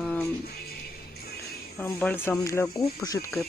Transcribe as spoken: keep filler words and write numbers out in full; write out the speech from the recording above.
Бальзам для губ, жидкое.